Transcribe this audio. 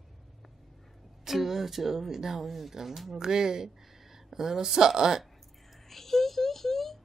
Chưa, chưa bị đau nhưng cảm giác nó ghê, nó sợ ấy.